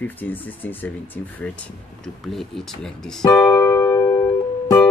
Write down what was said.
15, 16, 17 fret to play it like this.